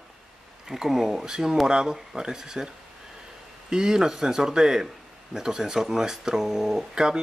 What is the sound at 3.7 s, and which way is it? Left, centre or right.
Speech, centre.